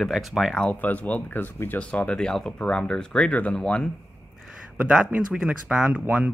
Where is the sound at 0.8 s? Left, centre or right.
Left.